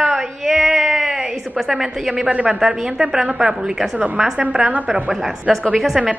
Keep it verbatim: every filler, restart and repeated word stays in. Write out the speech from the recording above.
Yeah. Y supuestamente yo me iba a levantar bien temprano para publicárselo más temprano, pero pues las, las cobijas se me